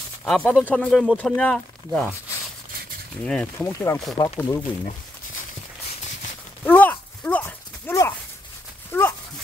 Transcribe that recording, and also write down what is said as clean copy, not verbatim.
아빠도 찾는 걸 못 찾냐? 자, 네, 처먹질 않고 갖고 놀고 있네. 일로와! 일로와! 일로와! 일로와!